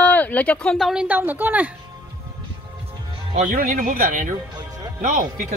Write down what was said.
Lawv cov khau ntau li ntau ntawm koj na. Oh, you don't need to move that, Andrew. No, because.